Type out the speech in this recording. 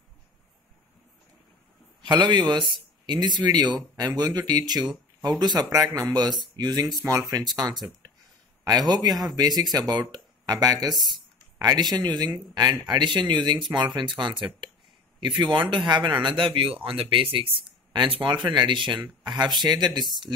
Hello viewers, in this video I am going to teach you how to subtract numbers using small friends concept. I hope you have basics about abacus, addition using and addition using small friends concept. If you want to have another view on the basics and small friend addition, I have shared the